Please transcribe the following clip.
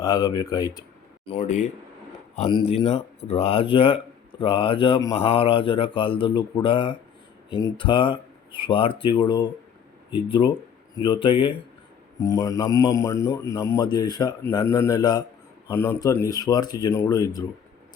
ಆಗಬೇಕಾಯಿತು. ನೋಡಿ, ಅಂದಿನ ರಾಜ ಮಹಾರಾಜರ ಕಾಲದಲ್ಲೂ ಕೂಡ ಇಂಥ ಸ್ವಾರ್ಥಿಗಳು ಇದ್ದರು. ಜೊತೆಗೆ ನಮ್ಮ ಮಣ್ಣು, ನಮ್ಮ ದೇಶ, ನನ್ನ ನೆಲ ಅನ್ನೋಂಥ ನಿಸ್ವಾರ್ಥಿ ಜನಗಳು ಇದ್ದರು.